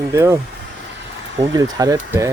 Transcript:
인데요. 오길 잘했대.